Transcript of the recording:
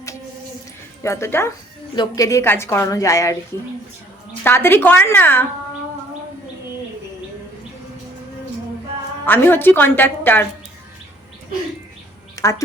যতটা লোককে দিয়ে কাজ করানো যায় আর কি। তাড়াতাড়ি কর না, আমি হচ্ছি কন্ট্রাক্টর। আর।